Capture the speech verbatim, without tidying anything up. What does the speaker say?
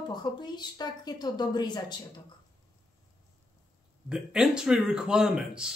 Pochopíš, tak je to dobrý začiatok. The entry requirements.